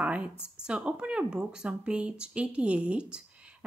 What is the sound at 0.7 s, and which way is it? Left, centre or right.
Speech, centre.